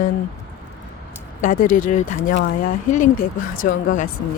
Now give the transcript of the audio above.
나들이를 다녀와야 힐링되고 좋은 것 같습니다.